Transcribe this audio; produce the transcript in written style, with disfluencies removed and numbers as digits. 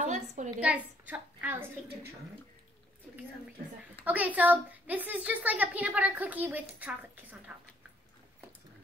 Tell us what it is. Guys, Alice, take your chocolate. Take some piece. Okay, so this is just like a peanut butter cookie with chocolate kiss on top.